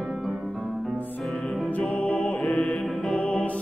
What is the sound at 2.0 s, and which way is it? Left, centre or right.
Music, left.